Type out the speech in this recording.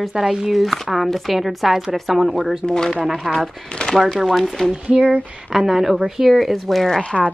That I use, the standard size, but if someone orders more, then I have larger ones in here. And then over here is where I have